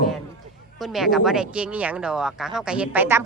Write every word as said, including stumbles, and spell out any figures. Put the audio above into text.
คุณแม่ก็บ่ได้เก่งอีหยังดอกก็เฮาก็เฮ็ดไปตาม